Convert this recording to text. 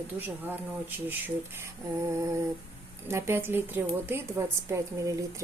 Дуже гарно очищують. На 5 літрів води 25 мл.